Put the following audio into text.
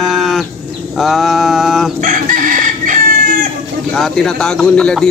Tinatago nila dito.